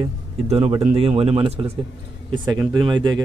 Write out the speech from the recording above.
ये दोनों बटन दिए गए volume minus plus के। ये सेकेंडरी माइक दिया गया।